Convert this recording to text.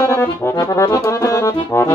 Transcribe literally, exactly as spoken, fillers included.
(no speech)